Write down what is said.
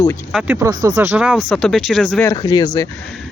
А ти просто зажрався, тобі через верх лізе.